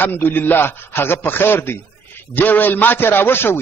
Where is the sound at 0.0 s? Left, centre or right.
Left.